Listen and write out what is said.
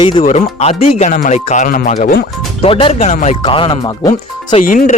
பெய்து வரும் அதி கனமழை காரணமாகவும் தொடர் கனமழை காரணமாகவும் ஸோ இன்று